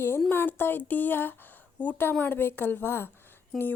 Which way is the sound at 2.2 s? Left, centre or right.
Left.